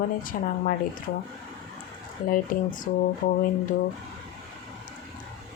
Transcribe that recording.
ಚೆನ್ನಾಗಿ ಮಾಡಿದರು. ಲೈಟಿಂಗ್ಸು, ಹೂವಿಂದು.